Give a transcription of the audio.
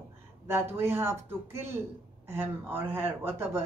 that we have to kill him or her, whatever.